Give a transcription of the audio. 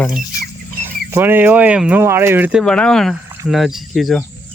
પણ એવો એમનું મારે એવી રીતે બનાવે ને નજીક જો.